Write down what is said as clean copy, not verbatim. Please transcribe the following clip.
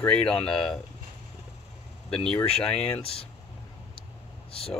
Great on the newer Cheyennes. So.